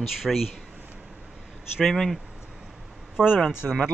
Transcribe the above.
Free streaming. Further into the middle.